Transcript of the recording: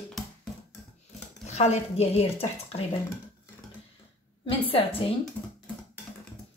الخليط ديالي يرتاح تقريبا من ساعتين.